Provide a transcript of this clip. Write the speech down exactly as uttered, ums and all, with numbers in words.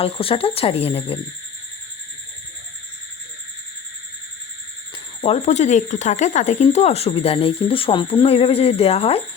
খোসাটা ছাড়িয়ে নেবেন। অল্প যদি একটু থাকে তাতে কিন্তু অসুবিধা নেই, কিন্তু সম্পূর্ণ এইভাবে যদি দেওয়া হয়।